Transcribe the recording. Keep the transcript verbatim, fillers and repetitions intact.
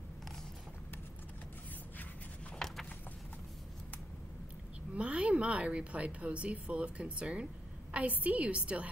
My, my, replied Posy, full of concern. I see you still